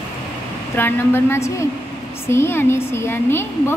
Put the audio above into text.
3 નંબરમાં છે, સિંહ અને શિયાળને બહુ.